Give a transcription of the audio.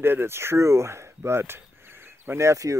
It's true, but my nephew